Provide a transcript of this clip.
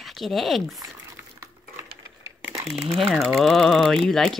I get eggs. Yeah, oh, you like